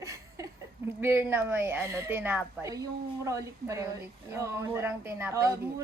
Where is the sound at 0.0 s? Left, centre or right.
Centre.